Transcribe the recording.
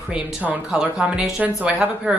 Cream tone color combination. So I have a pair of